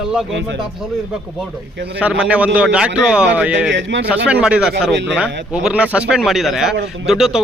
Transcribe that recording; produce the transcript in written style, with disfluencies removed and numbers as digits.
ಎಲ್ಲ ಗೌರ್ಮೆಂಟ್ ಆಫೀಸಲ್ಲೂ ಇರಬೇಕು board. Sir, ಮೊನ್ನೆ ಒಂದು ಡಾಕ್ಟ್ರು ಸಸ್ಪೆಂಡ್ ಮಾಡಿದ್ದಾರೆ ಸರ್. ಒಬ್ರನ್ನ ಸಸ್ಪೆಂಡ್ ಮಾಡಿದ್ದಾರೆ ದುಡ್ಡು.